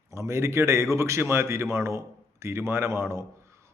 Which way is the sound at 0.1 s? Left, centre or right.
Right.